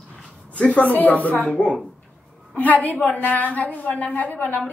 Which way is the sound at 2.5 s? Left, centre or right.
Left.